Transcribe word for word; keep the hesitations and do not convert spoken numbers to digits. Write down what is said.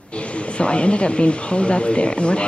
So I ended up being pulled up there, and what